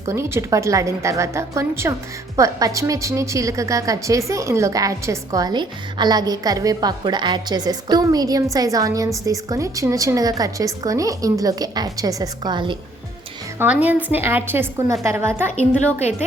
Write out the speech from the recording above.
చిటుపట్లాడిన తర్వాత కొంచెం పచ్చిమిర్చిని చీలికగా కట్ చేసి ఇందులోకి యాడ్ చేసుకోవాలి. అలాగే కరివేపాకు కూడా యాడ్ చేసేసుకో. 2 medium size onions తీసుకొని చిన్న చిన్నగా కట్ చేసుకొని ఇందులోకి యాడ్ చేసేసుకోవాలి. ఆనియన్స్ని యాడ్ చేసుకున్న తర్వాత ఇందులోకైతే